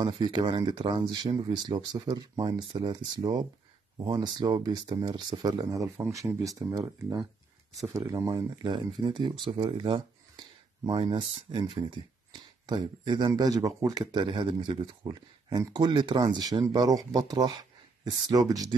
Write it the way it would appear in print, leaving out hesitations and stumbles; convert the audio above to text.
في كمان عندي transition وفي slope صفر، minus 3 slope، وهون slope بيستمر صفر لأن هذا ال function بيستمر إلى صفر إلى infinity وصفر إلى minus infinity. طيب، إذا باجي بقول كالتالي، هذه ال method بتقول عند كل transition بروح بطرح ال slope الجديد.